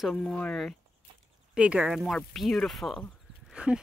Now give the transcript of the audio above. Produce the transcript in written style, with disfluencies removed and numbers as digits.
More bigger and more beautiful.